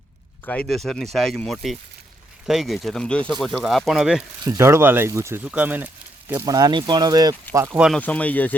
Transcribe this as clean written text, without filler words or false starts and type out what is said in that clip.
કાયદેસરની સાઇઝ મોટી થઈ ગઈ છે. તમે જોઈ શકો છો કે આ પણ હવે ઢળવા લાગ્યું છે. શું કામ એને કે પણ આની પણ હવે પાકવાનો સમય જે છે.